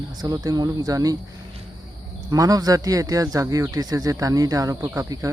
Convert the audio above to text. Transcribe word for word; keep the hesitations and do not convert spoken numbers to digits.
আচলতে ngoluk জানি মানৱ জাতি এতিয়া জাগি উঠিছে যে টানি আৰোপ কাপিকা।